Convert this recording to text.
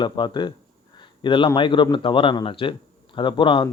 பார்த்து இதெல்லாம் மைக்ரோப்னு தவறாக நினச்சி அதை பூரா.